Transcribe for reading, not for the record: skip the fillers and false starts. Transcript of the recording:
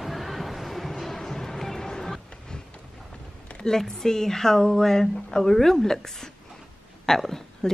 Let's see how our room looks. I will.